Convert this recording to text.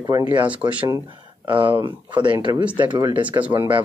Frequently asked question for the interviews that we will discuss one by